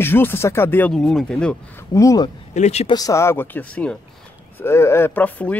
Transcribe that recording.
Injusta essa cadeia do Lula, entendeu? O Lula, ele é tipo essa água aqui, assim, ó. Pra fluir.